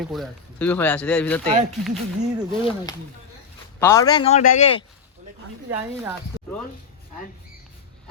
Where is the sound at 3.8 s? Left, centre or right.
Centre.